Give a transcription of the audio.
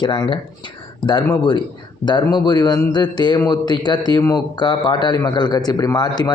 நிற்கிறாங்க. தருமபுரி வந்து தேமுதிக, திமுக, பாட்டாளி மக்கள் கட்சி இப்படி மாற்றி மாற்றி.